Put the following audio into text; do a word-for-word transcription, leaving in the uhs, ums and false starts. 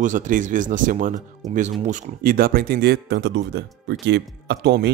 A três vezes na semana o mesmo músculo. E dá para entender tanta dúvida, porque atualmente